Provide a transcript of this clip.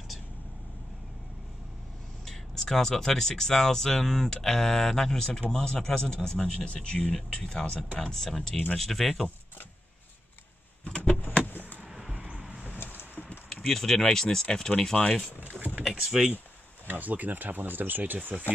This car's got 36,971 miles on at present, and as I mentioned, it's a June 2017 registered vehicle. Beautiful generation, this F25 XV. I was lucky enough to have one as a demonstrator for a few